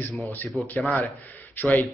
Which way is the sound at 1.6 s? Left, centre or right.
Centre.